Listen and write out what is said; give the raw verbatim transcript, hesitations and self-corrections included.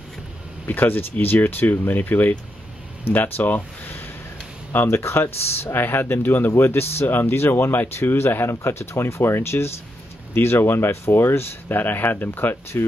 Because it's easier to manipulate, that's all. Um, the cuts I had them do on the wood, this um, these are one by twos. I had them cut to twenty-four inches. These are one by fours that I had them cut to.